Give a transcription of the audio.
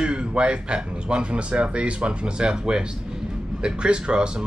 Two wave patterns, one from the southeast, one from the southwest, that crisscross and